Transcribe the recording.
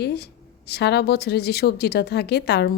সারা বছরে যে সবজিটা থাকে তার।